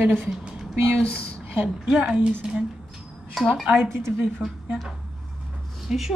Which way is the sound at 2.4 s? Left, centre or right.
Centre.